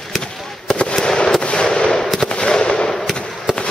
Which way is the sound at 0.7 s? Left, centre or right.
Left.